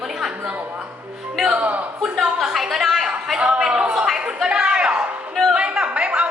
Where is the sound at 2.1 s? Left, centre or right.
Centre; by 6.3 s right.